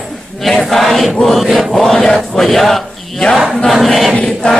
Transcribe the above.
нехай буде воля Твоя, як на небі, так.